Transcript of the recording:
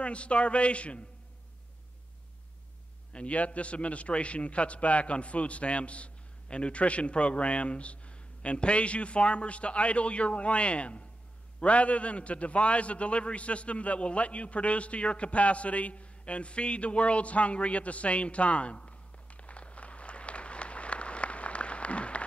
And starvation. And yet this administration cuts back on food stamps and nutrition programs and pays you farmers to idle your land rather than to devise a delivery system that will let you produce to your capacity and feed the world's hungry at the same time.